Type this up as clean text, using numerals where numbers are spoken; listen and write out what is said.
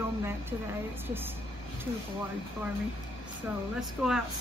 Film that today. It's just too hard for me. So let's go out.